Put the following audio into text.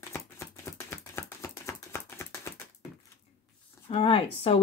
All right, so